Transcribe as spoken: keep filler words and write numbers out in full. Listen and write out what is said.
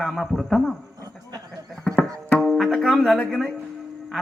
कामापुरता मामा. आता काम झालं की नाही?